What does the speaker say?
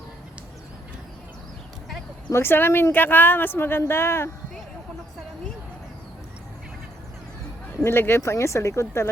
Magsalamin ka, mas maganda. Ayoko nagsalamin. Nilagay pa niya sa likod talaga.